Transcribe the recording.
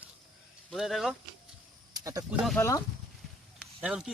বোঝা দেখো একটা কুচো মাছ পেলাম। দেখুন কি।